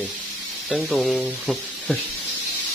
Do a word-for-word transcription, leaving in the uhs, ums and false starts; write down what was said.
Teng tung.